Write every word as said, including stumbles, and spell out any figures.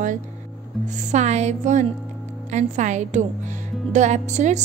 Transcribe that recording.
Phi one and phi two. The absolute.